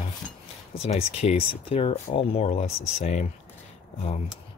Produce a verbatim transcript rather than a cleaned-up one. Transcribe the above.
That's a nice case. They're all more or less the same. Um,